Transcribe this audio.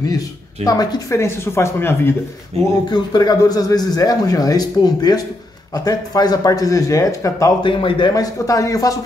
Nisso? Sim. Tá, mas que diferença isso faz para minha vida? O que os pregadores às vezes erram, Jean, é expor um texto, até faz a parte exegética, tal, tem uma ideia, mas tá aí, eu faço o